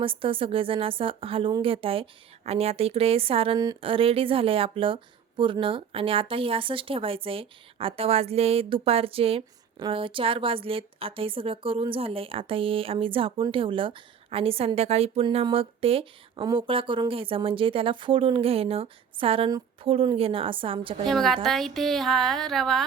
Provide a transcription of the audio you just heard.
मस्त सगळेजण असं हलवून घेत आहे. आणि आता इकडे सारण रेडी झालं आहे आपलं पूर्ण. आणि आता हे असंच ठेवायचं आहे. आता वाजले दुपारचे 4 वाजलेत. आता हे सगळं करून झालं आहे. आता हे आम्ही झाकून ठेवलं आणि संध्याकाळी पुन्हा मग ते मोकळा करून घ्यायचा, म्हणजे त्याला फोडून घेणं, सारण फोडून घेणं असं आमच्याकडे म्हणतात. हे बघा, आता इथे हा रवा.